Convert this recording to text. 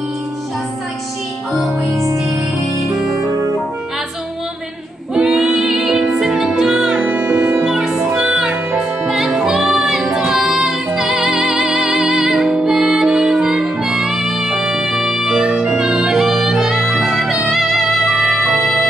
Just like she always did. As a woman waits in the dark for a spark that once was there, that isn't there, not ever there.